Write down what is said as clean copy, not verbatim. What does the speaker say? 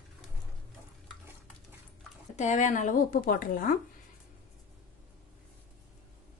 தேவையான அளவு உப்பு போட்டுடலாம்.